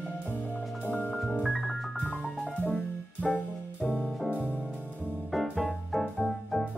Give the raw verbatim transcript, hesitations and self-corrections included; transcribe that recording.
(no speech)